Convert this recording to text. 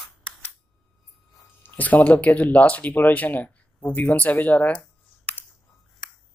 इसका मतलब क्या है, जो लास्ट डिपोलराइजेशन है वो V1 savage आ रहा है।